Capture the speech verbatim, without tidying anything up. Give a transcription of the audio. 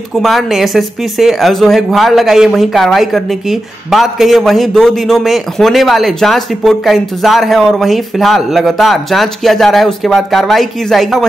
कुमार ने एसएसपी से जो है गुहार लगाई है, वहीं कार्रवाई करने की बात कही है। वहीं दो दिनों में होने वाले जांच रिपोर्ट का इंतजार है और वहीं फिलहाल लगातार जांच किया जा रहा है, उसके बाद कार्रवाई की जाएगी।